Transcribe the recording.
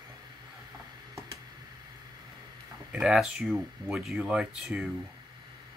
It asks you, would you like to